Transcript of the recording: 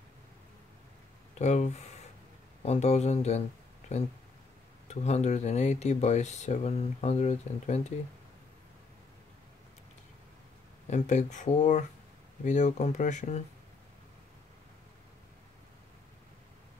12 1280 by 720, MPEG-4 video compression.